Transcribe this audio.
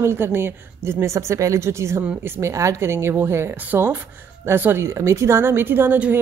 करनी है, जिसमें सबसे पहले जो चीज़ हम इसमें ऐड करेंगे वो है सौंफ, सॉरी मेथी दाना। मेथी दाना जो है।